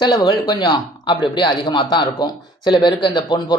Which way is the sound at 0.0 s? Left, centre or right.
Centre.